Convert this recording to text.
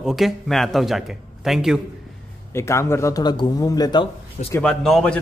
Okay, मैं आता हूँ जाके, thank you. एक काम करता हूँ, थोड़ा घूम वूम लेता हूँ, उसके बाद 9 बजे।